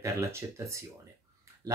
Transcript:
Per l'accettazione.